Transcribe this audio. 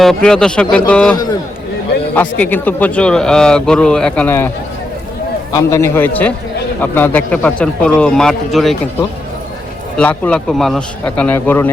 প্রিয় দর্শক, কিন্তু আজকে কিন্তু প্রচুর গরু এখানে আমদানি হয়েছে। আপনারা দেখতে পাচ্ছেন পুরো মাঠ জুড়ে কিন্তু লাখো লাখো মানুষ এখানে গরু নিয়ে।